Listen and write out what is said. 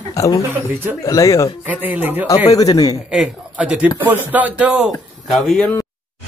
Apa? Cuk. Lah iya. Ket eling, Cuk. Apa iku jenenge? Aja di post tok, Cuk. Gawean.